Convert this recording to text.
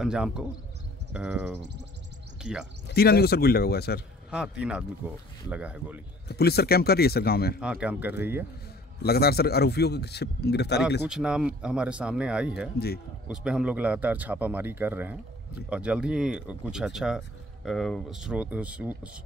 अंजाम को किया। 3 आदमी को सर गोली लगा हुआ है सर? हाँ, 3 आदमी को लगा है गोली। तो police sir camp कर रही है सर गांव में? हाँ, कैंप कर रही है लगातार सर। आरोपियों की गिरफ्तारी के लिए कुछ नाम हमारे सामने आई है जी, उस पर हम लोग लगातार छापामारी कर रहे हैं और जल्द ही कुछ अच्छा स्रोत।